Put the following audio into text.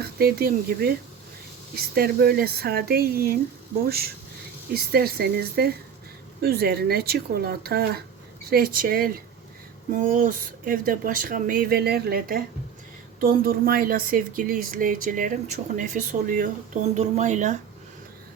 Dediğim gibi ister böyle sade yiyin, boş, isterseniz de üzerine çikolata, reçel, muz, evde başka meyvelerle de dondurmayla sevgili izleyicilerim çok nefis oluyor dondurmayla.